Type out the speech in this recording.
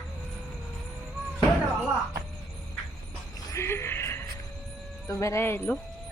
তো বেড়াই আইলো।